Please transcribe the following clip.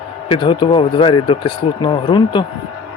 Підготував двері до кислотного ґрунту.